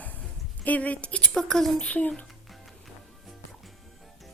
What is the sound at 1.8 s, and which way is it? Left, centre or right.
Speech, left.